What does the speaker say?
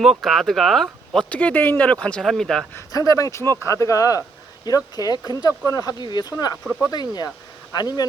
주먹 가드가 어떻게 되어 있나를 관찰합니다. 상대방의 주먹 가드가 이렇게 근접권을 하기 위해 손을 앞으로 뻗어 있냐, 아니면